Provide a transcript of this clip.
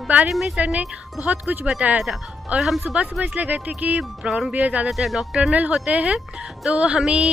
बारे में सर ने बहुत कुछ बताया था और हम सुबह सुबह इसलिए गए थे कि ब्राउन बियर ज़्यादातर नॉक्टर्नल होते हैं, तो हमें